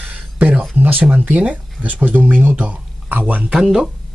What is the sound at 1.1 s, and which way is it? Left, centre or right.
Speech, right.